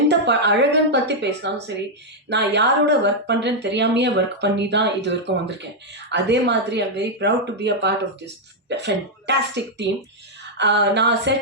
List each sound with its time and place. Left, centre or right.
0.1 s speech: right